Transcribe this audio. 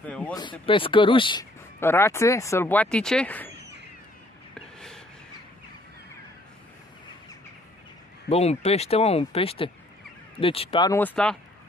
Pescăruși, rațe sălbatice. Bă, un pește, mă, un pește. Deci pe anul ăsta.